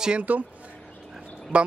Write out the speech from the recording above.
Vamos.